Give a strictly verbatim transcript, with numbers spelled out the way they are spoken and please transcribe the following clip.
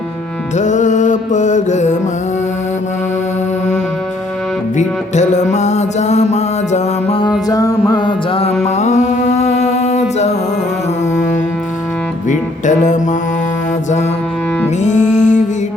ध प ग म म. विठ्ठल माझा माझा माझा माझा माझा, विठ्ठल माझा मी.